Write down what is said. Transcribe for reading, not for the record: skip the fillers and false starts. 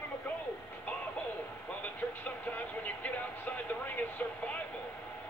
Him a cold. Oh! Well, the trick sometimes when you get outside the ring is survival.